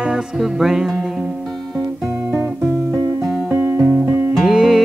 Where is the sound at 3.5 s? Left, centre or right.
Right.